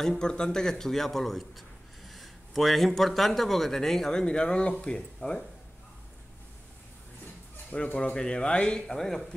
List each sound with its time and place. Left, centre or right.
0.0 s speech: centre
7.7 s speech: centre